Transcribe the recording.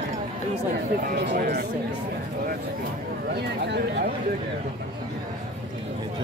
It was like 54-6.